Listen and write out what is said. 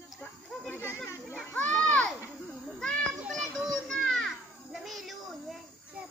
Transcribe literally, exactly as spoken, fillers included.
Hoi! Kamu kena tuna. Nak milu.